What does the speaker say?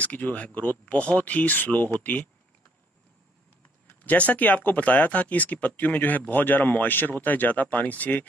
इसकी जो है ग्रोथ बहुत ही स्लो होती है। जैसा कि आपको बताया था कि इसकी पत्तियों में जो है बहुत ज़्यादा मॉइस्चर होता है, ज़्यादा पानी से।